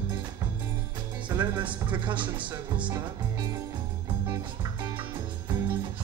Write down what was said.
So let this percussion circle start.